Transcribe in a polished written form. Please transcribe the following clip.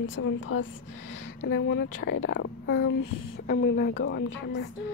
7 Plus, and I want to try it out. I'm gonna go on camera.